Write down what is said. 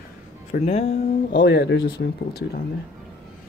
For now, oh yeah, there's a swimming pool too down there.